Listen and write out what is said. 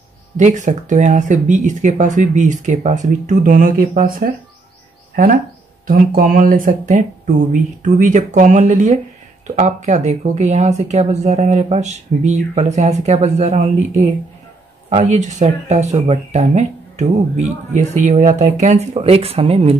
देख सकते हो यहाँ से b इसके पास भी, b इसके पास भी, 2 दोनों के पास है, है ना। तो हम कॉमन ले सकते हैं 2b। 2b जब कॉमन ले लिए तो आप क्या देखोगे, यहाँ से क्या बच जा रहा है मेरे पास b plus, यहाँ से क्या बच जा रहा है ओनली a, और ये जो सट्टा सो बट्टा में 2b, ये से ये हो जाता है कैंसिल और x हमें मिल।